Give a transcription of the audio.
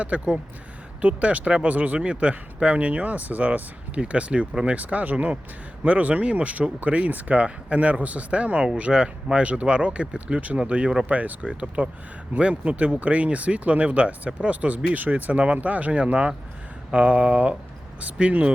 Енергетику. Тут теж треба зрозуміти певні нюанси. Зараз кілька слів про них скажу. Ну, ми розуміємо, що українська енергосистема вже майже 2 роки підключена до європейської. Тобто вимкнути в Україні світло не вдасться. Просто збільшується навантаження на спільну.